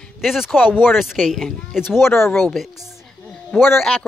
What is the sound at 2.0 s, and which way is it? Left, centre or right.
Speech, left.